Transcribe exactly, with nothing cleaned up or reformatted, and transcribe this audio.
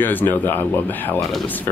You guys know that I love the hell out of this.